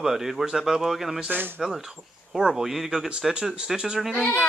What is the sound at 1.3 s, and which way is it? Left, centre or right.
Speech, right.